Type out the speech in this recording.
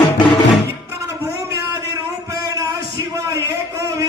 ಭೂಮ್ಯಾದಿ ರೂಪೇಣ ಶಿವ ಏಕೋ.